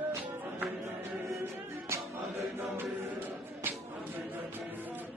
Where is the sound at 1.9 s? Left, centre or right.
Right.